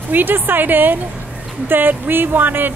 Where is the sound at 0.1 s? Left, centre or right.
Right.